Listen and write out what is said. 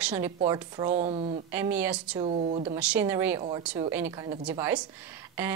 Report from MES to the machinery or to any kind of device.